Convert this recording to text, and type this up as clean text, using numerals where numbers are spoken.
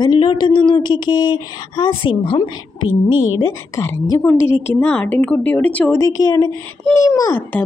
അവനിലോട്ടൊന്ന് നോക്കിക്കേ. ആ സിംഹം പിന്നീട് കരഞ്ഞുകൊണ്ടിരിക്കുന്ന ആട്ടിൻകുട്ടിയോട് ചോദിക്കുകയാണ്, ലിമാ.